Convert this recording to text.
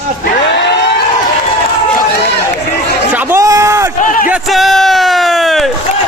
সাবাস গেছে।